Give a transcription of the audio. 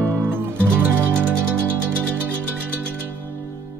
(no speech)